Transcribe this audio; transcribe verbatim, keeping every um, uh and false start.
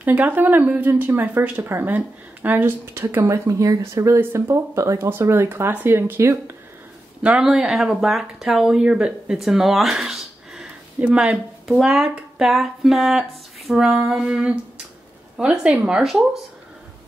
I got them when I moved into my first apartment, and I just took them with me here because they're really simple, but like also really classy and cute. Normally I have a black towel here, but it's in the wash. I have my black bath mats from, I wanna say Marshalls?